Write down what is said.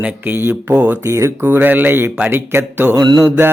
உனக்கு இப்போ திருக்குறளை படிக்க தோணுதா?